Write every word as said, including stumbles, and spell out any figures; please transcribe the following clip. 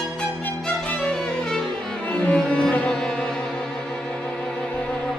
(no speech)